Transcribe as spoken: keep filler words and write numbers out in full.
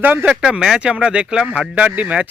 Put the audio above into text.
দুর্দান্ত একটা ম্যাচ আমরা দেখলাম, হাড্ডাহাড্ডি ম্যাচ।